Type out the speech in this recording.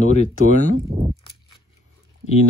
No retorno e